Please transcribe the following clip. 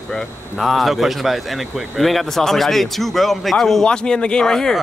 Bro. Nah, bitch. There's no question about it. It's ending quick, bro. You ain't got the sauce like I do. Two, bro. I'm All right, well, watch me end the game right here.